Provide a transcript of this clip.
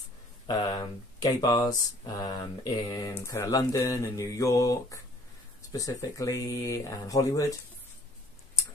gay bars in kind of London and New York specifically, and Hollywood.